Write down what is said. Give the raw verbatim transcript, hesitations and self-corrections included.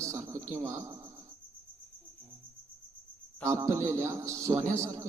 सारखं किंवा तापलेल्या सोन्यासारखं.